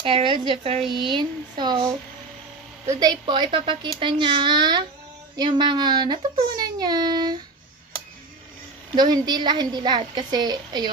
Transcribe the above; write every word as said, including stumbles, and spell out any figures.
Errol Zepherin. So, today po, ipapakita niya yung mga natutunan niya. Though hindi lahat, hindi lahat kasi ayun.